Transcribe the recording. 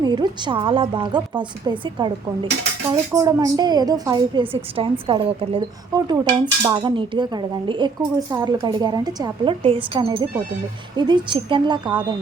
మీరు చాలా బాగా పసుపేసి కడుక్కోండి. కడుక్కోవడం అంటే ఏదో 5-6 టైమ్స్ కడగక్కర్లేదు, ఓ 2 టైమ్స్ బాగా నీట్గా కడగండి. ఎక్కువ సార్లు కడిగారంటే చేపలో టేస్ట్ అనేది పోతుంది. ఇది చికెన్లా కాదండి.